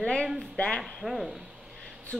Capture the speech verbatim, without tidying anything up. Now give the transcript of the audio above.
Cleanse that home, to